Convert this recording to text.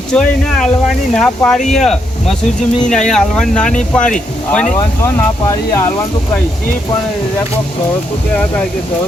ચોઈને હાલવાની ના પાડી હે. મસૂરજી મી નહીં હાલવાની ના નહીં પાડી પણ હાલવાન તો ના પાડી, હાલવાન તો કઈ છે, પણ એ કોક શરતો કે હતા કે શરત.